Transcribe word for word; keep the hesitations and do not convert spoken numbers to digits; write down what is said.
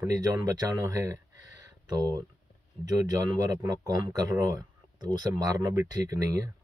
अपनी जान बचाना है तो जो जानवर अपना काम कर रहा है तो उसे मारना भी ठीक नहीं है।